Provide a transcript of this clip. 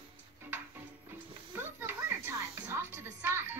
Move the letter tiles off to the side.